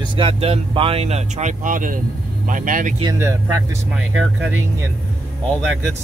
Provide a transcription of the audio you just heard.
Just got done buying a tripod and my mannequin to practice my hair cutting and all that good